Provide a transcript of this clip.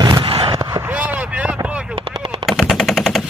Холод, я тоже плюс.